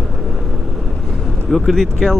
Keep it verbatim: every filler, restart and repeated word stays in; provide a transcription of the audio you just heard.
Eu acredito que é.